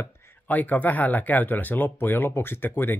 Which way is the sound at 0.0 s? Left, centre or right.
Left.